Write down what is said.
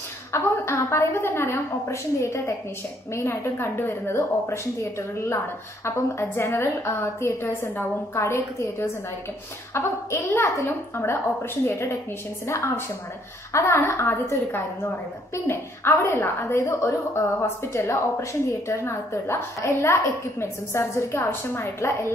അപ്പം പറയുമ്പോൾ തന്നെ അറിയാം, operation theatre technician മെയിനായിട്ടും കണ്ടുവരുന്നത് ഓപ്പറേഷൻ തിയേറ്ററുകളിലാണ്. അപ്പം ജനറൽ തിയേറ്റേഴ്സ് ഉണ്ടാവും, കാർഡിയാക് തിയേറ്റേഴ്സ് ഉണ്ടായിരിക്കും. അപ്പം എല്ലാത്തിലും നമ്മുടെ ഓപ്പറേഷൻ തിയേറ്റർ ടെക്നീഷ്യൻസിന് ആവശ്യമാണ്. അതാണ് ആദ്യത്തെ ഒരു കാര്യം എന്ന് പറയുന്നത്. പിന്നെ അവിടെയുള്ള, അതായത് ഒരു ഹോസ്പിറ്റലിലെ ഓപ്പറേഷൻ തിയേറ്ററിനകത്തുള്ള എല്ലാ എക്യുപ്മെന്റ്സും, സർജറിക്ക് ആവശ്യമായിട്ടുള്ള എല്ലാ